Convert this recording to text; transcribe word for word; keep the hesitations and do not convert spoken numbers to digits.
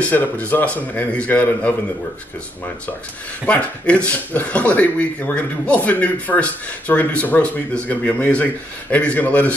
Setup, which is awesome, and he's got an oven that works because mine sucks. But it's the holiday week, and we're gonna do Wolf and Newt first. So we're gonna do some roast meat. This is gonna be amazing, and he's gonna let us.